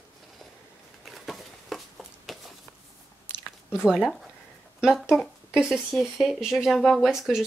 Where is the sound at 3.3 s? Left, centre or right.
Left.